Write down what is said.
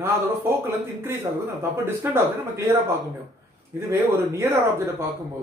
அதோட focal length increase ஆகுதுன்னு அர்த்தம். அப்போ டிஸ்டன்ட் ஆப்ஜெக்ட் நம்ம கிளியரா பார்க்க முடியும். இதுவே ஒரு நியரர் ஆப்ஜெக்டை பார்க்கும்போது.